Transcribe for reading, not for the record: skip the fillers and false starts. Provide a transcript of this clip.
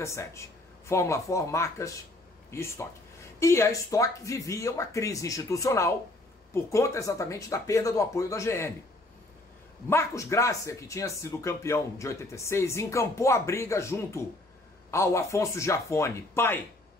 87. Fórmula Ford, marcas e Stock. E a Stock vivia uma crise institucional por conta exatamente da perda do apoio da GM. Marcos Gracia, que tinha sido campeão de 86, encampou a briga junto ao Afonso Giaffone, pai